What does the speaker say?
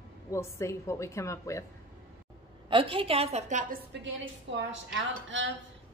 We'll see what we come up with. Okay guys, I've got the spaghetti squash out of